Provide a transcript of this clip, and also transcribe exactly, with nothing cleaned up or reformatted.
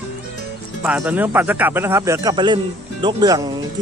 ป่าตอนนี้น้องป่านจะกลับไปนะครับ เดี๋ยวกลับไปเล่นยกเดื่อง